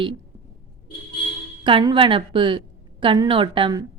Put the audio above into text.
கண்வனப்பு கண்ணோட்டம்.